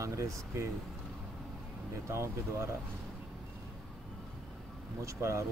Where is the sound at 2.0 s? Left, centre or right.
Right.